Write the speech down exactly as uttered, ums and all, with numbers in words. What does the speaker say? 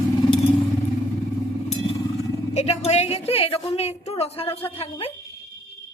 এটা হয়ে গেছে, এরকমই একটু রসা রসা থাকবে।